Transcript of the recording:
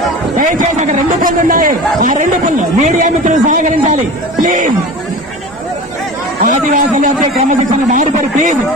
దయచేసి అక్కడ రెండు పనులు ఉన్నాయి, ఆ రెండు పనులు మీడియా మిత్రులు సహకరించాలి ప్లీజ్. ఆదివాసులు అంటే క్రమశిక్షణ మారిపోరు ప్లీజ్.